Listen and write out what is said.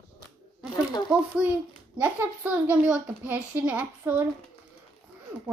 And so hopefully next episode is gonna be like a passionate episode.